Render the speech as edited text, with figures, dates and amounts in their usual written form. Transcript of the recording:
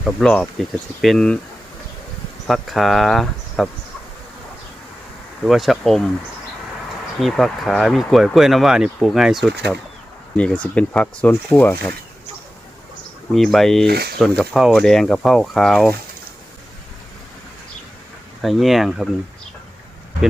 รอบๆนี่ก็สิเป็น ผักขาครับ หรือว่าชะอม มีผักขา มีกล้วย กล้วยน้ำว้านี่ปลูกง่ายสุดครับ นี่ก็สิเป็นผักสวนครัวครับ มีใบต้นกะเพราแดงกะเพราขาว ขะแยงครับนี่ เป็น